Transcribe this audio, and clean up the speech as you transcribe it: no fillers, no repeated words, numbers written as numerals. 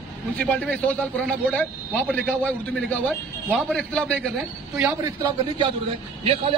Municipality में 100 साल पुराना बोर्ड है, वहां पर लिखा हुआ है, उर्दू में लिखा हुआ है, वहां पर इख्तिलाफ नहीं कर रहे हैं, तो यहाँ पर इख्तिलाफ करने की क्या जरूरत है? ये खाली।